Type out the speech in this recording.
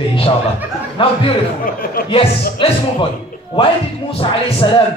Inshallah. Now beautiful. Yes, let's move on. Why did Musa alayhi salam